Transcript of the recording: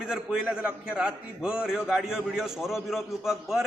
जर पळयलें जाल्यार अख्खे राती भर ह्यो गाडयो बिडयो सोरो बिरो पिवपाक बरें.